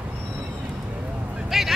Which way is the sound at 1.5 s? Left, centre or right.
Centre.